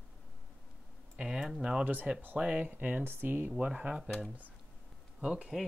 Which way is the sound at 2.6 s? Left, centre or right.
Right.